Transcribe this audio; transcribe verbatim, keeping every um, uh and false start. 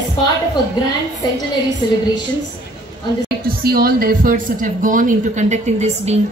As part of a grand centenary celebrations, on this to see all the efforts that have gone into conducting this being.